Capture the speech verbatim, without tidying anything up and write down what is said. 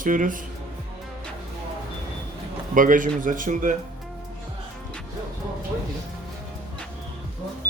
Basıyoruz. Bagajımız açıldı.